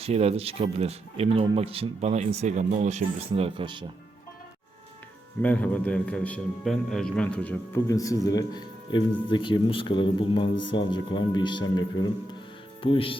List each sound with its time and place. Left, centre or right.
0.0 s speech: right
5.4 s a man's voice: centre; by 13.1 s left